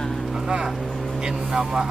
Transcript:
Karena innama.